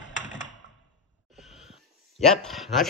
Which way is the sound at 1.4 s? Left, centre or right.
Centre.